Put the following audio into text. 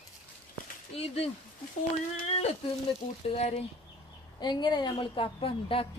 ഇത് ഫുള്ള് തിന്ന് കൂട്ടുകാരെ. എങ്ങനെ നമ്മൾ കപ്പ ഉണ്ടാക്കി?